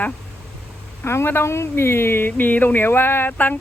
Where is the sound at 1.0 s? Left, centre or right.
Left.